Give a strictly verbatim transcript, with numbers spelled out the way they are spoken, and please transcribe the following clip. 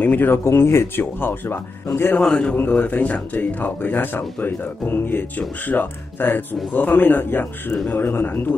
明明就叫工业九号是吧？那么今天的话呢，就跟各位分享这一套回家小队的工业九式啊，在组合方面呢，一样是没有任何难度。